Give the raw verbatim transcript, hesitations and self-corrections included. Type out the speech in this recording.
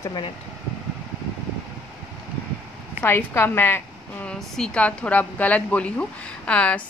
Minute, five का मैं सी का थोड़ा गलत बोली हूँ।